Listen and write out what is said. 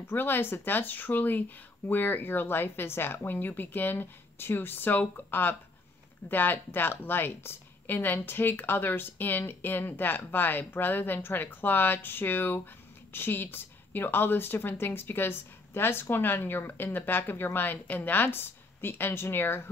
Realize that that's truly where your life is at when you begin to soak up that light and then take others in that vibe rather than try to claw, chew, cheat, you know, all those different things, because that's going on in the back of your mind, and that's the engineer.